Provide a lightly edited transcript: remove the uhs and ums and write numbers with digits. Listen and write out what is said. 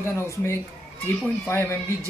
ना, उसमें एक 3.5 mm की।